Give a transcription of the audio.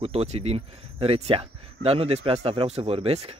Cu toții din rețea. Dar nu despre asta vreau să vorbesc.